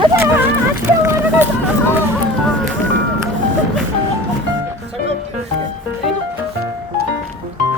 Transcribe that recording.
잠깐.